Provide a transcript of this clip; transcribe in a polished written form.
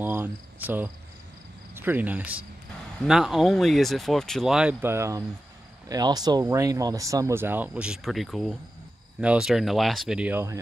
Lawn, so it's pretty nice. Not only is it 4th of July, but it also rained while the sun was out, which is pretty cool. And that was during the last video.